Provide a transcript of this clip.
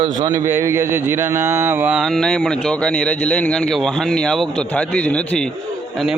સોનીભાઈ આવી ગયા છે જીરાના વાહન નહીં પણ ચોકાની રજ લઈને, કારણ કે વાહનની આવક તો થતી જ નથી અને.